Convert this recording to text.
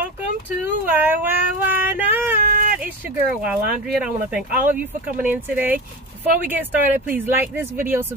Welcome to Why Why Why Not? It's your girl Wylandriah, and I want to thank all of you for coming in today. Before we get started, please like this video,